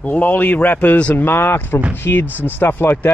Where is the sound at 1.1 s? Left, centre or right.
Left.